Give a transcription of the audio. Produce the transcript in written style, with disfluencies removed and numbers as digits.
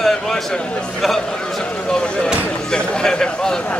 Boljše, da bi še tudi dobro delali. Hvala.